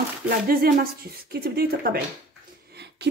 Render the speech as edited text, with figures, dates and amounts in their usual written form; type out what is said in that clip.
La deuxième astuce، كي تبداي تطبعي.